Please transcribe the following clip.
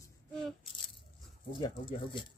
हो गया, हो गया, हो गया।